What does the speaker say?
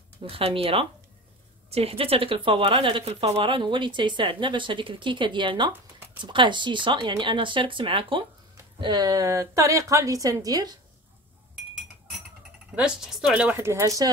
الخميره تيحدث هذاك الفوران، هذاك الفوران هو اللي تيساعدنا باش هذيك الكيكه ديالنا تبقى هشيشه. يعني أنا شاركت معكم الطريقة اللي تندير باش تحصلوا على واحد الهشاشه.